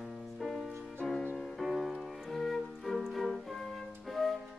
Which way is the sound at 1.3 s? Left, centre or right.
Centre.